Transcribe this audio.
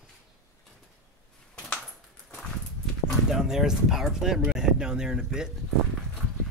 And down there is the power plant. We're going to head down there in a bit.